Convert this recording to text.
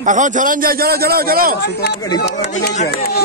এখন ছড়ান যায়, চলো চলো চলো।